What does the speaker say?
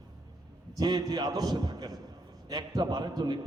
যে যে আদর্শে থাকেন, একটা বারের জন্য।